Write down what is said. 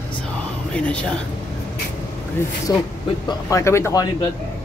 So, okay na siya. Okay. So, wait, pakikabit ako ni Brad.